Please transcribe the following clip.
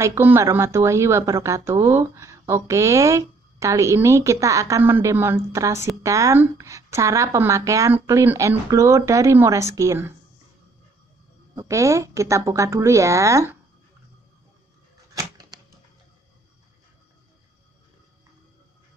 Assalamualaikum warahmatullahi wabarakatuh. Oke, kali ini kita akan mendemonstrasikan cara pemakaian Clean and Glow dari Moreskin. Oke, kita buka dulu ya.